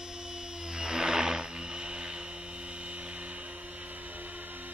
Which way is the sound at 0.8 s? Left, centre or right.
Centre.